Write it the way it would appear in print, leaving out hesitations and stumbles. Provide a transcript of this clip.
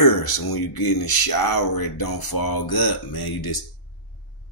So when you get in the shower, it don't fog up, man. You just